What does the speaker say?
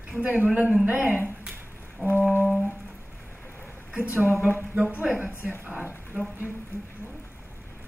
굉장히 놀랐는데, 그쵸. 몇 부에 같이, 6부?